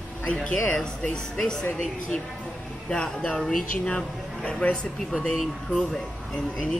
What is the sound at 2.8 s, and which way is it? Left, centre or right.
A woman's voice, centre.